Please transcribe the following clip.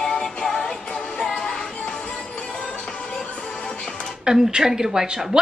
I'm trying to get a wide shot.